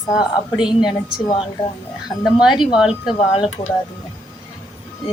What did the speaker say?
அப்படின்னு நினச்சி வாழ்கிறாங்க. அந்த மாதிரி வாழ்க்கை வாழக்கூடாதுங்க.